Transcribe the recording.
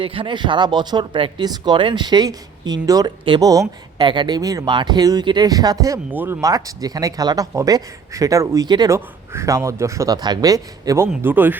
এখানে সারা বছর প্র্যাকটিস করেন সেই ইনডোর এবং একাডেমির মাঠের উইকেটের সাথে মূল মাঠ যেখানে খেলাটা হবে সেটার উইকেটেরও সামঞ্জস্যতা থাকবে এবং দুটোই।